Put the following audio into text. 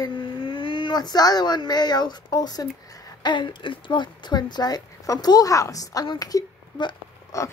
What's the other one? Mary Olsen and it's both twins, right? From Full House. I'm gonna keep, but okay.